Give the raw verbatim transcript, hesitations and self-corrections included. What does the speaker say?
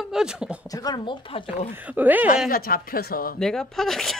거죠. 저거는 못 파줘. 왜? 자리가 잡혀서. 내가 파갈게.